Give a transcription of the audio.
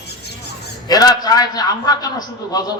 এরা চায় যে আমরা কেন শুধু গজব।